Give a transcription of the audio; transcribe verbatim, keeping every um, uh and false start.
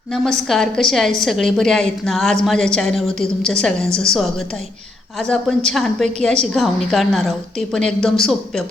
नमस्कार, कसे आहेत सगळे? बरे आहेत ना? आज माझ्या चॅनलवरती तुमच्या सगळ्यांचं स्वागत आहे. आज आपण छानपैकी अशी घावणी काढणार आहोत, ते पण एकदम सोप्या.